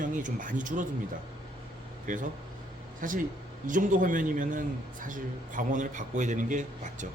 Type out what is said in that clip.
좀 많이 줄어듭니다. 그래서 사실 이 정도 화면이면은 사실 광원을 바꿔야 되는 게 맞죠.